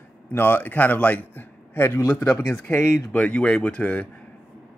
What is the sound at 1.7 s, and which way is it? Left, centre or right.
A man's voice, left.